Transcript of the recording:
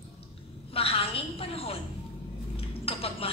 Mahanging panahon. Kapag